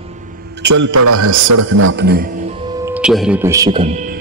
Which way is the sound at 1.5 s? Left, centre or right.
Right.